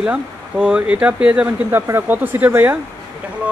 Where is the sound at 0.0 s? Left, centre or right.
Centre.